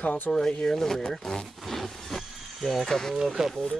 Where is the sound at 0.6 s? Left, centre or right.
Centre.